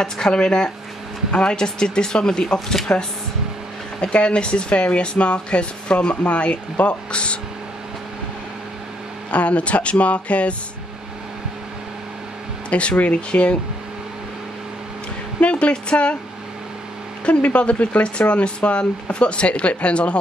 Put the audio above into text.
To colour in it, and I just did this one with the octopus. Again, this is various markers from my box and the touch markers. It's really cute. No glitter. Couldn't be bothered with glitter on this one. I've got to take the glitter pens on.